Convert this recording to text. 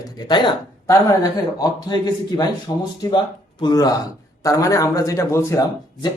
থাকে, তাই না? তার মানে দেখো এর অর্থ হয়ে গেছে কি ভাই? সমষ্টি বা প্লুরাল। তার মানে আমরা যেটা বলছিলাম যে